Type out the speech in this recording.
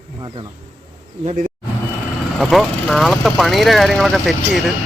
മാറ്റണം. അപ്പോൾ നാളത്തെ പണിയുടെ കാര്യങ്ങളൊക്കെ സെറ്റ് ചെയ്ത്.